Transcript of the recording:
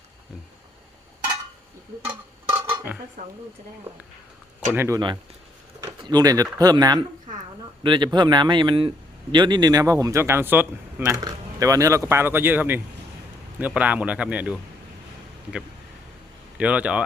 อีกลูกหนึ่งใส่สักสองลูกจะได้อร่อย คนให้ดูหน่อยลุงเด่นจะเพิ่มน้ำ ขาวเนาะ ลุงเด่นจะเพิ่มน้ำให้มันเยอะนิดนึงนะครับเพราะผมต้องการซดนะแต่ว่าเนื้อเราก็ปลาเราก็เยอะครับนี่ เนื้อปลาหมดแล้วครับเนี่ยดูครับเดี๋ยวเราจะเอา